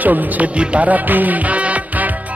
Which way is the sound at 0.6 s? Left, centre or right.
Right.